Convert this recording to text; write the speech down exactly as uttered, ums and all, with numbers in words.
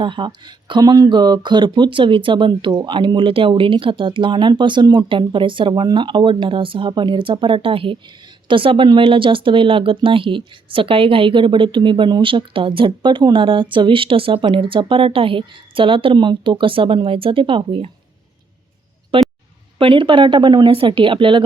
हा खमंग खरपूस चवीचा बनतो आणि मुलं ते आवडीने खातात. लहानांपासून मोठ्यांपर्यंत सर्वांना आवडणारा असा हा पनीरचा पराठा आहे. तसा बनवायला जास्त वेळ लागत नाही. सकाळी घाई गडबडीत तुम्ही बनवू शकता. झटपट होणारा चविष्ट असा पनीरचा पराठा आहे. चला तर मग तो कसा बनवायचा ते पाहूया. पनीर पराठा बनवण्यासाठी आपल्याला.